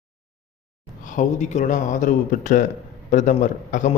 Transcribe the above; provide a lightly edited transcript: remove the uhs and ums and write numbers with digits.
ஹவுதிகளோட ஆதரவு பெற்ற பிரதமர் அகமது.